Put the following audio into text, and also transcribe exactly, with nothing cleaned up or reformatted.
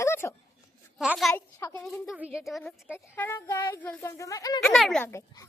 দেখেছো? হ্যাঁ গাইস, সকালে কিন্তু ভিডিওটা বানাচ্ছি। Hello guys, welcome to my আমার ব্লগে।